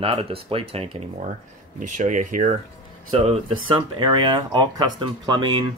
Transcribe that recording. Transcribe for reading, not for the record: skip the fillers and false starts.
Not a display tank anymore. Let me show you here. So the sump area, all custom plumbing.